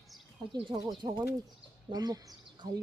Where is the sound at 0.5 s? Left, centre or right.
Right.